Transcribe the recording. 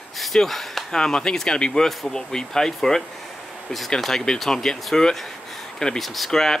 Still, I think it's going to be worth for what we paid for it. It's just going to take a bit of time getting through it. Going to be some scrap.